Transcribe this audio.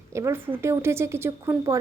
এবার ফুটে উঠেছে কিছুক্ষণ পরে।